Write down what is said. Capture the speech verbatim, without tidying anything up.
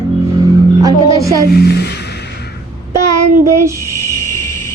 Arkadaşlar, ben de.